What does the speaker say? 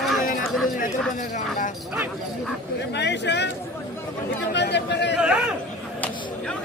నాకు తెలియదు, ఎద్దుల పందాలు.